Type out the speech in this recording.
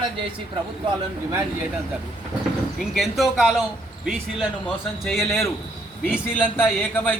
చేసి ప్రభుత్వాలను డిమాండ్ చేయడం జరుగుతుంది. ఇంకెంతో కాలం బీసీలను మోసం చేయలేరు. బీసీలంతా ఏకమై.